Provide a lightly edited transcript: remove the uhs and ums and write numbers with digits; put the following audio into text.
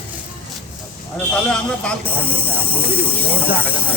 আচ্ছা, তাহলে আমরা।